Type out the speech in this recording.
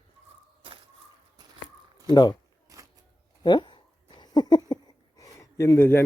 ഉണ്ടോ? എന്ത്?